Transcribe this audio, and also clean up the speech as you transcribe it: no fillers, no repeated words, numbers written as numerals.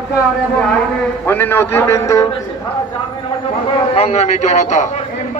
অন্যান্য অতিথিবৃন্দ, সংগ্রামী জনতা।